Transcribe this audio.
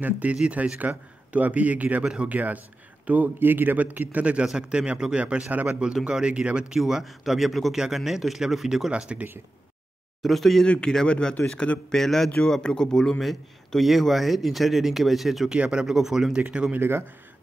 तेज़ी था इसका, तो अभी ये गिरावट हो गया आज। तो ये गिरावट कितना तक जा सकता है मैं आप लोग को यहाँ पर सारा बात बोल दूंगा, और ये गिरावट क्यों हुआ तो अभी आप लोग को क्या करना है, तो इसलिए आप लोग वीडियो को लास्ट तक देखिए। तो दोस्तों ये जो गिरावट हुआ तो इसका जो पहला जो आप लोग को वॉल्यूम है तो ये हुआ है इनसाइडर ट्रेडिंग की वजह से, जो कि यहाँ पर आप लोग को वॉल्यूम देखने को मिलेगा।